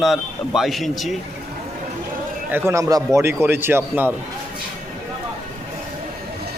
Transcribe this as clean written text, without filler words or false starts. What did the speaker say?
আপনার 22 ইঞ্চি। এখন আমরা বডি করেছি আপনার।